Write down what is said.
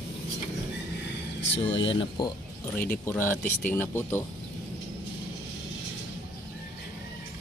So ayan na po, ready for testing na po to.